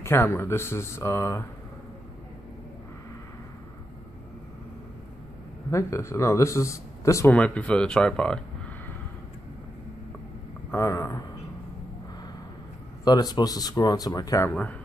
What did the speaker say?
Camera. This is I think this, no, this one might be for the tripod. I don't know. I thought it's supposed to screw onto my camera.